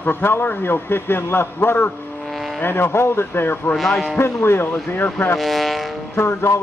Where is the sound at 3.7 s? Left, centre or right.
Centre.